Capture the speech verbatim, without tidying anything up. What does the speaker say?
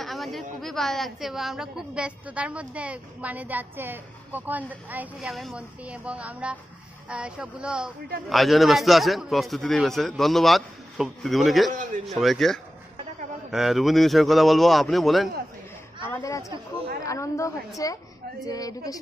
আমাদের খুবই ভালো লাগছে এবং আমরা খুব ব্যস্ততার মধ্যে মানে যাচ্ছে, কখন এসে যাবেন মন্ত্রী এবং আমরা সবগুলো আয়োজনে ব্যস্ত আছেন, প্রস্তুতিতে ব্যস্ত আছেন। ধন্যবাদ সব দিদিমণিকে, সবাইকে। হ্যাঁ, রুবিন দিদির সঙ্গে কথা বলবো, আপনি বলেন। আমাদের আজকে খুব আনন্দ হচ্ছে যে এডুকেশন।